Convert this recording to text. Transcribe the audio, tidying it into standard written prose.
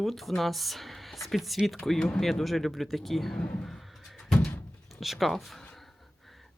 Тут в нас з підсвіткою, я дуже люблю такий шкаф.